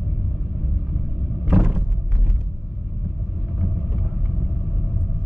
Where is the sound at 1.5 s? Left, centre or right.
Centre.